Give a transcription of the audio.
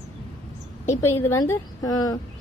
இப்போ இது வந்து